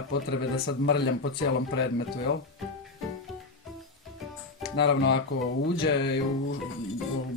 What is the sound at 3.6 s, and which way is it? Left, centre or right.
Music, centre.